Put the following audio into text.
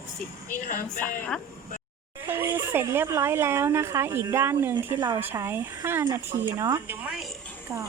60 องศา เสร็จเรียบร้อยแล้วนะคะ อีกด้านหนึ่งที่เราใช้ 5 นาทีเนาะ ก็